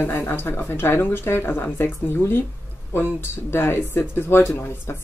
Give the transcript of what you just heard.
Einen Antrag auf Entscheidung gestellt, also am 6. Juli. Und da ist jetzt bis heute noch nichts passiert.